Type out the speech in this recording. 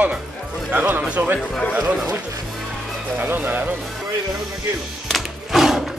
La lona, me sobe. La lona, mucho. La lona, la lona. Ahí, déjalo tranquilo.